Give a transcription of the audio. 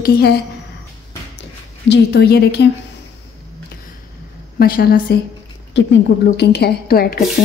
की है जी। तो ये देखें माशाल्लाह से कितनी गुड लुकिंग है। तो ऐड करते हैं।